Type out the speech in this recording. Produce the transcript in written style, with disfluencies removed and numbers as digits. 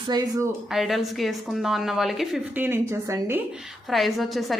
Size ఐడల్స్కి వేసుకుందాం అన్న వాళ్ళకి 15 ఇంచెస్ అండి. ప్రైస్ వచ్చేసరికి.